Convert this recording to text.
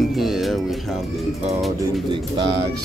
Here we have the building, the bags.